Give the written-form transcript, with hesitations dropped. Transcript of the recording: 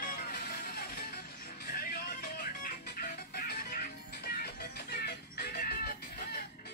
Hang on, Mort!